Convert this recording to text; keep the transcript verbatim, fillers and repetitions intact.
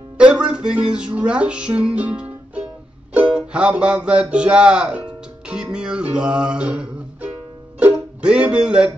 Everything is rationed. How about that jive to keep me alive? Baby, let